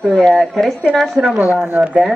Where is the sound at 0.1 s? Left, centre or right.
Centre.